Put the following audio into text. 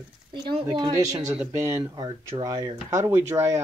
We don't The conditions of the bin are drier. How do we dry